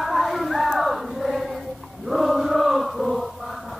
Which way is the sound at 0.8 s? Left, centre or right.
Centre.